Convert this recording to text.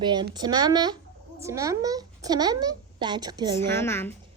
Tamam mı? Tamam mı? Tamam mı? Ben çıkıyorum. Tamam.